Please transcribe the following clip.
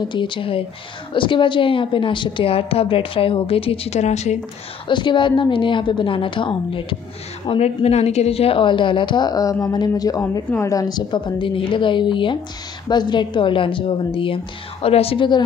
होती है चाहे। उसके बाद जो है यहाँ पे नाश्ता तैयार था, ब्रेड फ्राई हो गई थी अच्छी तरह से। उसके बाद ना मैंने यहाँ पे बनाना था ऑमलेट। ऑमलेट बनाने के लिए जो है ऑयल डाला था। मामा ने मुझे ऑमलेट में ऑयल डालने से पाबंदी नहीं लगाई हुई है, बस ब्रेड पे ऑयल डालने से पाबंदी है। और वैसे भी अगर।